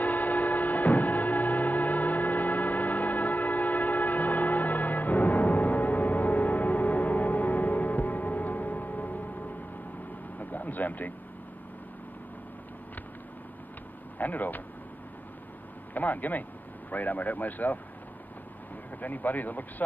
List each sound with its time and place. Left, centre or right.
0.0 s music: left
10.4 s vehicle: left
14.1 s speech: left
15.9 s speech: left
18.9 s speech: left